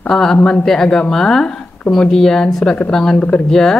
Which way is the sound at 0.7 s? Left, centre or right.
Centre.